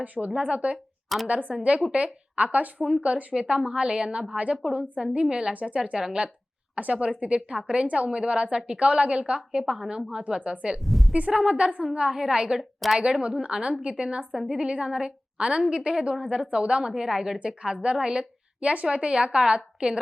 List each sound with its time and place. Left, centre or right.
0.0 s a woman's voice: right
5.8 s a woman's voice: centre
6.7 s a woman's voice: right
9.6 s a woman's voice: centre
9.9 s a woman's voice: centre
10.8 s a sound: centre
11.3 s a woman's voice: right
12.5 s a woman's voice: centre
13.0 s a woman's voice: right
17.0 s a woman's voice: centre
17.4 s a woman's voice: right